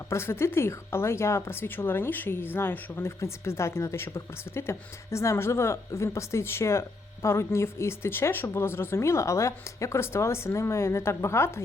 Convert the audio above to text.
Просвітити їх, але я просвічувала раніше і знаю, що вони, в принципі, здатні на те, щоб їх просвітити. Не знаю, можливо, він постоїть ще пару днів і стече, щоб було зрозуміло, але я користувалася ними не так багато.